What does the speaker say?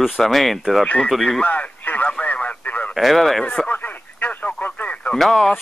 Giustamente, dal punto di vista. Sì, vabbè, ma sì, vabbè. Vabbè. Così, io sono contento. No,